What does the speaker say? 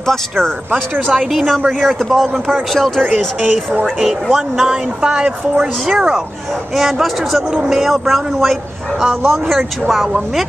Buster. Buster's ID number here at the Baldwin Park Shelter is A4819540. And Buster's a little male, brown and white, long-haired Chihuahua mix.